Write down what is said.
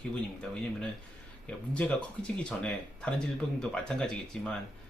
기분입니다. 왜냐면은 문제가 커지기 전에 다른 질병도 마찬가지겠지만.